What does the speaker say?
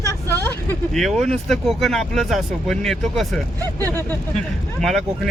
असं. येवो नुसतं कोकण आपलंच असो, पण नेतो कसं? मला कोकणी.